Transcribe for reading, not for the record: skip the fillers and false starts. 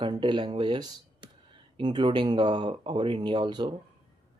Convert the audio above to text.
Country languages, including our India also.